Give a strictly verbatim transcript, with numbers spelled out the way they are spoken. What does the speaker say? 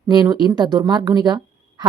నేను ఇంత దుర్మార్గునిగా.